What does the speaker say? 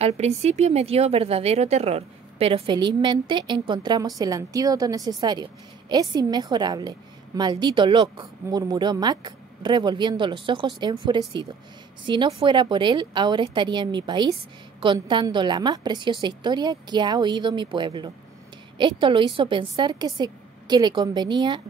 Al principio me dio verdadero terror, pero felizmente encontramos el antídoto necesario. Es inmejorable. Maldito Locke, murmuró Mac, revolviendo los ojos enfurecido. Si no fuera por él, ahora estaría en mi país contando la más preciosa historia que ha oído mi pueblo. Esto lo hizo pensar que le convenía.